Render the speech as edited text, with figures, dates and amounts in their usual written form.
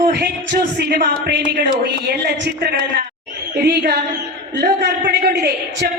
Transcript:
ಹೆಚ್ಚು ಸಿನಿಮಾ ಪ್ರೇಮಿಗಳು ಈ ಎಲ್ಲ ಚಿತ್ರಗಳನ್ನ ಇದೀಗ ಲೋಕಾರ್ಪಣೆಗೊಂಡಿದೆ.